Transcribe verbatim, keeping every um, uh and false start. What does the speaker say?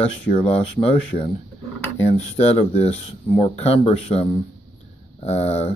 Your lost motion instead of this more cumbersome uh,